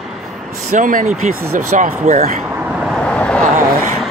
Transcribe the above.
So many pieces of software.